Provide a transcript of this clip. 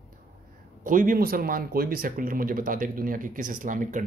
कोई भी मुसलमान, कोई भी सेकुलर मुझे बता दे कि दुनिया की किस इस्लामिक।